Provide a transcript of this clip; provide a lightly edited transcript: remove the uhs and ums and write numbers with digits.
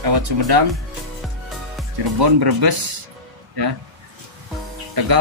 Lewat Sumedang, Cirebon, Brebes ya, Tegal.